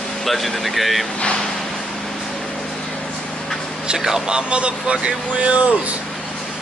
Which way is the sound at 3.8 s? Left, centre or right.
Centre.